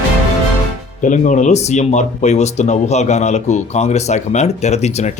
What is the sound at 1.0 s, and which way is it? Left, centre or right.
Speech, left.